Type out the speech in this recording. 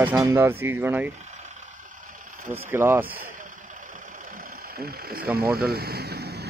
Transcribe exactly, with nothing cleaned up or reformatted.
शानदार चीज बनाई, फर्स्ट क्लास। इसका मॉडल।